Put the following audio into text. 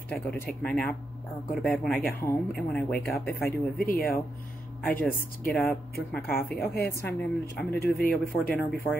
I go to take my nap or go to bed when I get home, and when I wake up, if I do a video, I just get up, drink my coffee. Okay, it's time. I'm going to do a video before dinner, before I